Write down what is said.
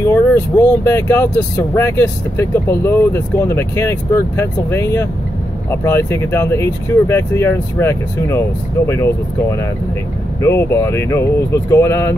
Orders, rolling back out to Syracuse to pick up a load that's going to Mechanicsburg, Pennsylvania. I'll probably take it down to HQ or back to the yard in Syracuse. Who knows? Nobody knows what's going on today. Nobody knows what's going on.